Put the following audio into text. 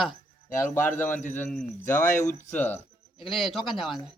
યાર, બહાર જવાનું થયું છે ને જવાય એવું જ છે. એટલે ચોકન જવાનું?